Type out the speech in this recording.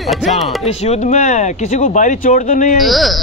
अच्छा, इस युद्ध में किसी को भारी चोट तो नहीं आई?